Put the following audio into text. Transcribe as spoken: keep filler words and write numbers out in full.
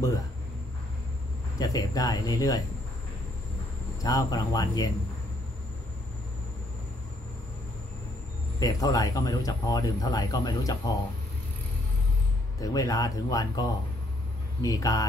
เบื่อ จะเสพได้เรื่อยๆเช้ากลางวันเย็น เสพเท่าไหร่ก็ไม่รู้จักพอดื่มเท่าไหร่ก็ไม่รู้จักพอ ถึงเวลาถึงวันก็ มีการ